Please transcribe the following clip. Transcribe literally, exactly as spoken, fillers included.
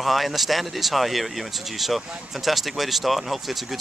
High, and the standard is high here at U N C G, so fantastic way to start, and hopefully it's a good